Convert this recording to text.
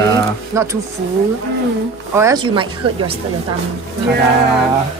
Not too full, or else you might hurt your tummy. Yeah.